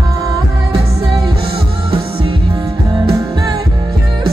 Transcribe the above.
I say you see, and I make you.